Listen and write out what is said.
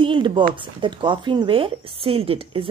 Sealed box, that coffin were sealed it.